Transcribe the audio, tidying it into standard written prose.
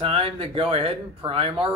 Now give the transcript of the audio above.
Time to go ahead and prime our